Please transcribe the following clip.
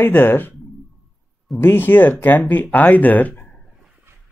Either B here can be either.